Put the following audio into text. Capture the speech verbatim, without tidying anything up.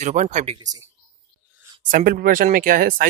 Zero point five degree C. Sample preparation में क्या है, साइज।